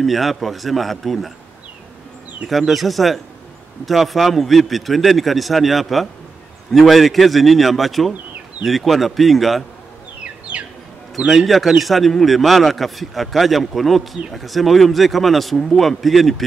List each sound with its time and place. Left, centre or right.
0.0 s a man's voice: centre
2.4 s a man's voice: centre
10.5 s bird: right
11.1 s a man's voice: centre